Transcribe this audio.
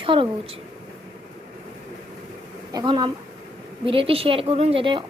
ষড়ভুজ। এখন ভিডিওটি শেয়ার করুন যাতে।